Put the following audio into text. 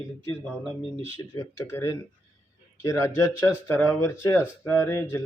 तीच भावना मी निश्चित व्यक्त करेन की राज्याच्या स्तरावरचे असणारे जिल्हा.